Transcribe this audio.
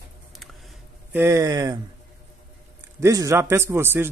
Desde já peço que vocês